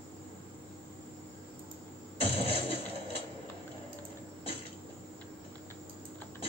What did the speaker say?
(no speech)